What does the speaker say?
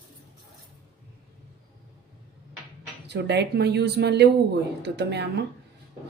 જો ડાયટમાં યુઝમાં લેવું હોય તો તમે આમાં.